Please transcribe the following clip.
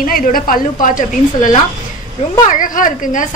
இதோட பல்லு பார்ட் அப்படின்னு சொல்லலாம். ரொம்ப அழகா இருக்குங்க.